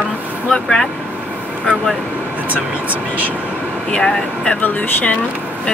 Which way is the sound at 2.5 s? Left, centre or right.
Right.